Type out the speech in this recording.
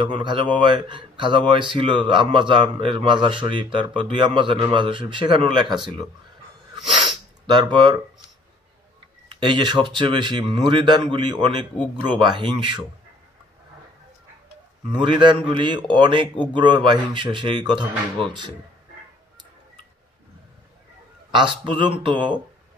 যখন খাজা বাবাই ছিল আম্মাজান এর মাজার শরীফ, তারপর দুই আম্মাজানের মাজার শরীফ, সেখানেও লেখা ছিল। তারপর এই যে সবচেয়ে বেশি মুরিদানগুলি অনেক উগ্র বা হিংস্র, মুরিদানগুলি অনেক উগ্র বা হিংস্র, সেই কথাগুলি বলছে। আজ পর্যন্ত।